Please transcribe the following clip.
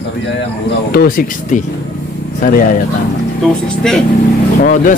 Sariaya, mura. 260. Sariaya, tama. 260? Oh, doon.